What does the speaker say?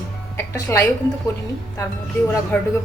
একটা সেলাইও কিন্তু করিনি, তার মধ্যে ওরা ঘরে ঢুকে।